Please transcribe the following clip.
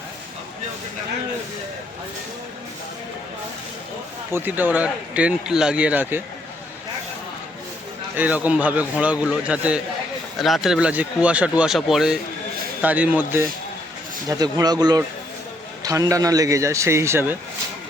প্রতিটা ওরা টেন্ট লাগিয়ে রাখে এইরকমভাবে ঘোড়াগুলো, যাতে রাতের বেলা যে কুয়াশা টুয়াশা পড়ে তারই মধ্যে যাতে ঘোড়াগুলোর ঠান্ডা না লেগে যায় সেই হিসাবে।